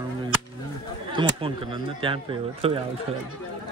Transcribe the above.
तुम फोन करना ना, ध्यान पे हो तो आओ।